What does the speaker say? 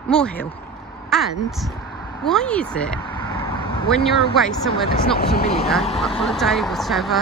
Moorhill. And why is it when you're away somewhere that's not familiar, like holiday, whatever,